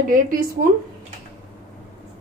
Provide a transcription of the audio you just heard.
1.5 teaspoon.